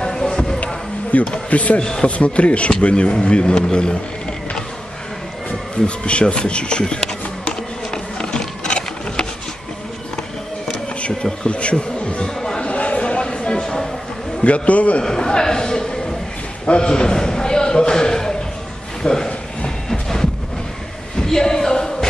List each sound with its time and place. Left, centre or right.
0.0 s music: centre
1.1 s speech: left
5.9 s speech: left
7.9 s a sound: centre
10.7 s insect: left
11.4 s speech: left
12.5 s a sound: left; by 13.8 s centre
14.4 s speech: left
15.0 s a man's voice: centre
16.6 s a sound: left